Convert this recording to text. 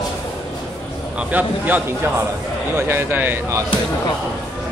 啊，不要停就好了，因为我现在在啊。